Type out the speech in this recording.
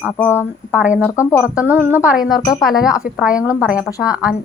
അപ്പോൾ പറയുന്നവർക്കും പുറത്തുനിന്ന് നിന്ന് പറയുന്നവർക്ക് പല അഭിപ്രായങ്ങളും പറയാം. പക്ഷേ.